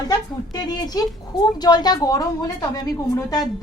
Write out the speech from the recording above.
জলটা ফুটতে দিয়েছি, খুব জলটা গরম হলে তবে আমি কুমড়োটা।